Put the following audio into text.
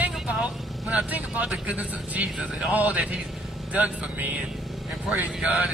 When I think about the goodness of Jesus and all that he's done for me, and praise God.